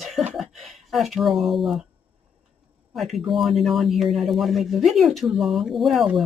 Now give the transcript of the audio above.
After all, I could go on and on here, and I don't want to make the video too long. Well.